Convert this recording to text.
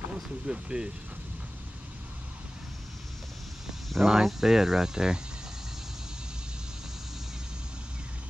That's some good fish. Nice bed right there.